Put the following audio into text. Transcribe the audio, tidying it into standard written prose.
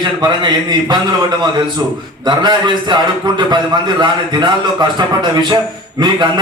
పరంగా ఎన్ని ఇబ్బందులు పడ్డామో తెలుసు. ధర్నా చేస్తే అడుక్కుంటే 10 మంది రాని దినాల్లో కష్టపడ్డ విషయం మీకు.